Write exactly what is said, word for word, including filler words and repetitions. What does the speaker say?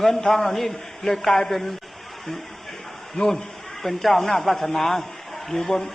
เงินทองเหล่านี้เลยกลายเป็น นู่นเป็นเจ้าอำนาจวาสนาอยู่บน